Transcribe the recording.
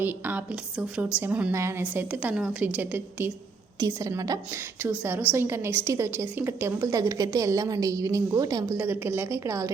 Apples fruits ఏమైనా ఉన్నాయా అనేసి అయితే తను ఫ్రిడ్జ్ అయితే తీసారనమాట, చూసారు. సో ఇంకా నెక్స్ట్ ఇది వచ్చేసి ఇంకా టెంపుల్ దగ్గరికి అయితే వెళ్ళామండి. ఈవినింగ్ టెంపుల్ దగ్గరికి వెళ్ళాక ఇక్కడ ఆల్రెడీ.